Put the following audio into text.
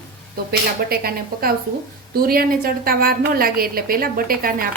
તો પહેલાં બટેકાને પકાવશું. તુરિયાને ચડતા વાર ન લાગે એટલે પહેલાં બટેકાને.